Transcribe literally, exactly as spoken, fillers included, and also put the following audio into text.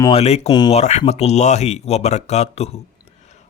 അലൈക്കും വറഹ്മത്തുള്ളാഹി വബറകാതുഹു.